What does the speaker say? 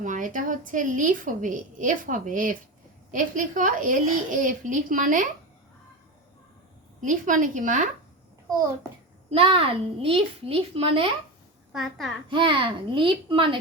মা, এটা হচ্ছে লিফ হবে, এফ হবে, এফ, এফ লিখো, LEF, leaf মানে, লিফ মানে কি মা? ঠোঁট। না, লিফ, লিফ মানে পাতা। হ্যাঁ, লিপ মানে।